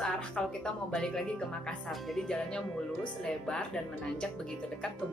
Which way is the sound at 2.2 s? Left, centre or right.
Centre.